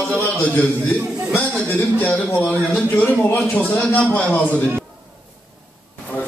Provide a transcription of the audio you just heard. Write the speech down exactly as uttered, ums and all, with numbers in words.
Bacalar da gözləyir. Mən də dedim, gəlim onların yanına, görüm onlar Kosaya nə pay hazırlayır.